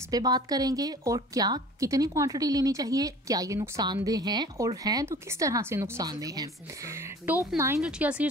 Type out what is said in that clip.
पे बात करेंगे और क्या कितनी क्वांटिटी लेनी चाहिए, क्या ये नुकसानदेह हैं और हैं तो किस तरह से नुकसानदेह हैं। टॉप 9 जो चिया सीड्स।